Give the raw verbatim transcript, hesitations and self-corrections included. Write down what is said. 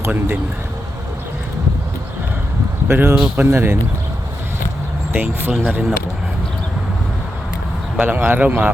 Kon din. Pero pa na rin, thankful na rin ako. Balang araw.